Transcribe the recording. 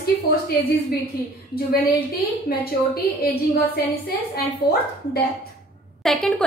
इसकी 4 स्टेजेस भी थी, जुवेनिलिटी, मैच्योरिटी, एजिंग और senescence and fourth death. Second.